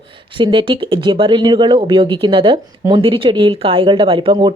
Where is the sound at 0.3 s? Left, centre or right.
Centre.